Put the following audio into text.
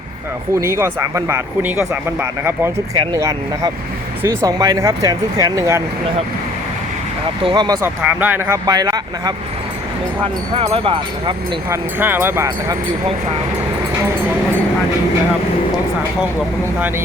คู่นี้ก็ 3,000 บาท คู่นี้ก็ 3,000 บาทนะครับพร้อมชุดแขน1อันนะครับ ซื้อ 2 ใบนะครับแถมชุดแขน1อันนะครับ โทรเข้ามาสอบถามได้นะครับ ใบละนะครับ 1,500 บาทนะครับ 1,500 บาทนะครับ อยู่คลอง3คลองหลวงปทุมธานีนะครับคลอง3คลองหลวงปทุมธานี